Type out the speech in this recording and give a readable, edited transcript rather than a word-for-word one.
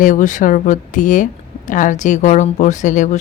লেবু শরবত দিয়ে। আর যে গরম পড়ছে, লেবু।